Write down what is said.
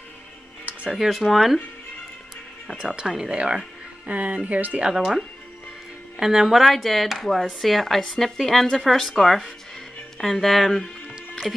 So here's one. That's how tiny they are. And here's the other one. And then what I did was, see, I snipped the ends of her scarf, and then if